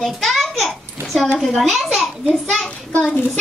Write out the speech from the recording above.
でっかく小学5年生10歳高知。